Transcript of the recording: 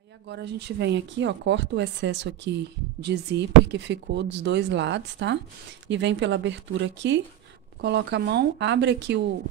Aí agora a gente vem aqui, ó, corta o excesso aqui de zíper que ficou dos dois lados, tá? E vem pela abertura aqui, coloca a mão, abre aqui o